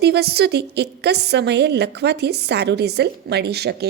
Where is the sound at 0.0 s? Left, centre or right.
Right.